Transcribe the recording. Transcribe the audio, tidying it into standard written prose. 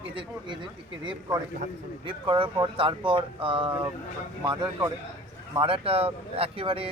এদেরকে রেপ করে। রেপ করার পর তারপর মার্ডার করে। মার্ডারটা একেবারে।